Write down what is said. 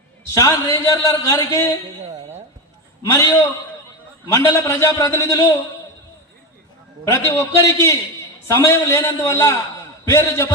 షాన్ రేంజర్ల గారికి మరియు మండల ప్రజాప్రతినిధులు ప్రతి ఒక్కరికి సమయం లేనందువల్ల పేర్లు చెప్ప.